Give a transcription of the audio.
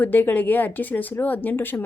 ಹುದ್ದೆಗಳಿಗೆ ಅರ್ಜಿ ಸಲ್ಲಿಸಲು 18 ವರ್ಷ.